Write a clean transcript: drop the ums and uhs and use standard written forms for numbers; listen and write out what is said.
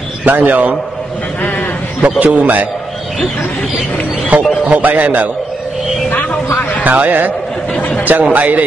ណាញោម មុខជូរម៉ែហូបអីហើយនៅហើយហ៎ ចឹងមិនអីទេ។